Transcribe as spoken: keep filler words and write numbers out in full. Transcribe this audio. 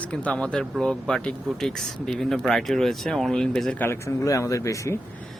কিন্তু আমাদের block, batik, boutiques বিভিন্ন ভ্যারাইটি রয়েছে। অনলাইন বেজের কালেকশনগুলো আমাদের বেশি।